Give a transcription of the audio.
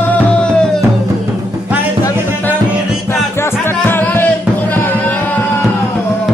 Ay, que hasta calentura.